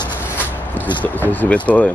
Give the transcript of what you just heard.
Así se ve todo.